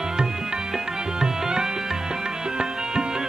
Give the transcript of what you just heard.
(no speech)